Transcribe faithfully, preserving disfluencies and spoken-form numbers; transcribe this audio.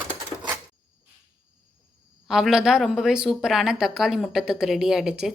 அவ்வளோதான், ரொம்பவே சூப்பரான தக்காளி முட்டை தொக்கு ரெடி ஆகிடுச்சு.